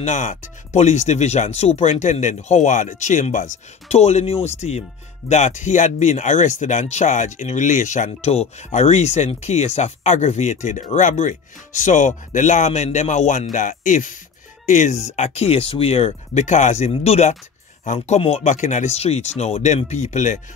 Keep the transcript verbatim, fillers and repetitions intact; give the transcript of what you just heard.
North Police Division Superintendent Howard Chambers told the news team that he had been arrested and charged in relation to a recent case of aggravated robbery. So the lawmen them a wonder if is a case where because him do that and come out back in the streets now, them people eh,